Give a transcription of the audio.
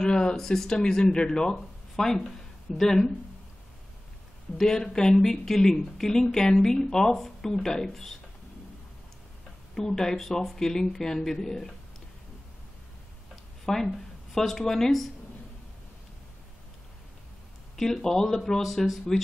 System is in deadlock, fine, then there can be killing. Killing can be of two types. Two types of killing can be there. Fine. First one is kill all the process which